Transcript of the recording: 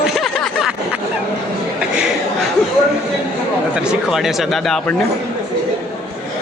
અત્યારે શીખવાડે છે દાદા આપણને.